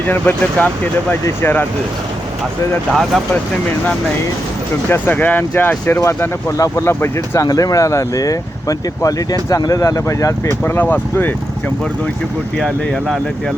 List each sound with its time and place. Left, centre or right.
0.0 s speech: left
2.9 s speech: centre
4.9 s speech: left
7.4 s speech: left
10.7 s speech: left
12.5 s speech: centre